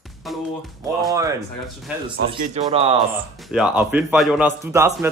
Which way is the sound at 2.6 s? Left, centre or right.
Centre.